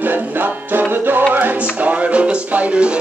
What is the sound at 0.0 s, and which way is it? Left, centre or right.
Music, right.